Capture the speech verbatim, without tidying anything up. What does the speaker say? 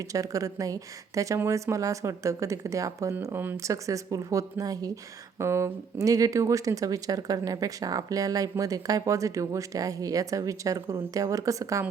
विचार करत नाही. त्याच्यामुळेच मला असं वाटतं कधी कधी आपण सक्सेसफुल होत नाही. निगेटिव्ह गोष्टींचा विचार करण्यापेक्षा आपल्या लाईफमध्ये काय पॉझिटिव्ह गोष्टी आहे याचा विचार करून त्यावर कसं काम.